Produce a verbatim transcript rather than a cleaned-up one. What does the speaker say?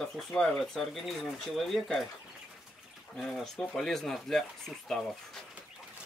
Усваивается организмом человека, что полезно для суставов.